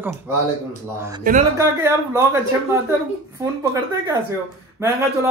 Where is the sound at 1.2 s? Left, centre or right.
Right.